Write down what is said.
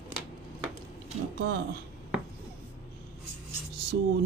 แล้วก็ 0